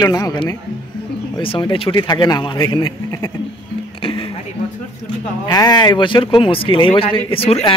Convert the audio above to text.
না ওখানে, ওই সময়টায় ছুটি থাকে না আমার এখানে। হ্যাঁ, এই বছর খুব মুশকিল। এই বছর।